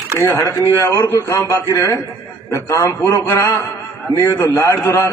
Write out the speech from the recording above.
कहीं हड़क नहीं हुआ और कोई काम बाकी रहे तो काम पूरो करा, नहीं हो तो लाड तो राख।